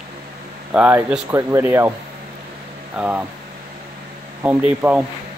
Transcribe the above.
Alright, just a quick video. Home Depot.